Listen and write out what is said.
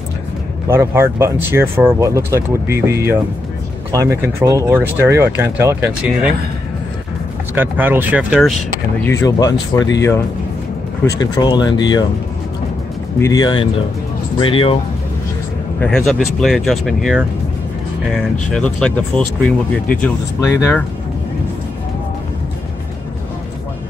A lot of hard buttons here for what looks like would be the climate control or the stereo. I can't tell, I can't see anything. It's got paddle shifters and the usual buttons for the cruise control and the media and the radio. A heads-up display adjustment here, and it looks like the full screen will be a digital display there.